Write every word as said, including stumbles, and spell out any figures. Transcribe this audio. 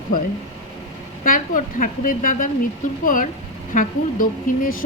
হয়। তারপর ঠাকুরের দাদার মৃত্যুর পর ঠাকুর দক্ষিণেশ্বর।